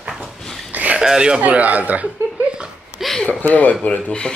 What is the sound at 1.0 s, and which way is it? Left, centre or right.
Speech, centre.